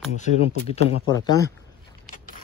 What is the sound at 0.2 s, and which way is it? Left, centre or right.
Speech, left.